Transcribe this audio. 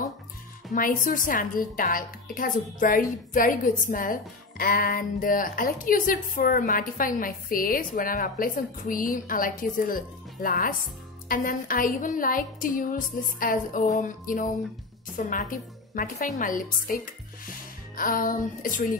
Mysore Sandal Talc. It has a very, very good smell, and I like to use it for mattifying my face. When I apply some cream, I like to use it last. And then I even like to use this as, you know, for mattifying my lipstick. It's really